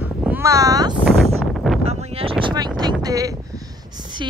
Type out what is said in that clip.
Mas amanhã a gente vai entender se